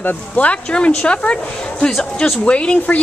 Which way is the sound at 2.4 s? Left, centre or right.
Left.